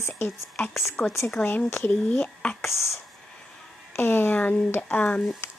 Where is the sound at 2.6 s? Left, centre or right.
Left.